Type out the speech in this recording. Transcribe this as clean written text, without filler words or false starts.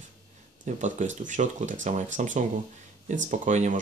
W tym wypadku jest tu w środku, tak samo jak w Samsungu, więc spokojnie.